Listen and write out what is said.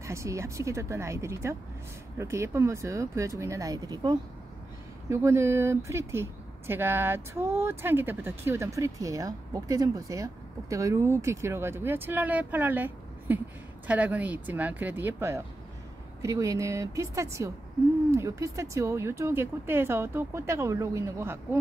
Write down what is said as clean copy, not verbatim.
다시 합식해줬던 아이들이죠. 이렇게 예쁜 모습 보여주고 있는 아이들이고, 요거는 프리티. 제가 초창기 때부터 키우던 프리티예요. 목대 좀 보세요. 목대가 이렇게 길어가지고요. 칠랄레 팔랄레 자라고는 있지만 그래도 예뻐요. 그리고 얘는 피스타치오. 요 피스타치오 요쪽에 꽃대에서 또 꽃대가 올라오고 있는 것 같고.